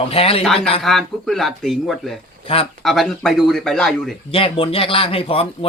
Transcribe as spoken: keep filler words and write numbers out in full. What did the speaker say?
ของแท้เลยใช่ จันทร์ ไหมตา อังคารพุธพฤหัสสี่งวดเลย ครับ เอาไปไปดูดิไปไล่ดูดิ แยกบนแยกล่างให้พร้อมงวด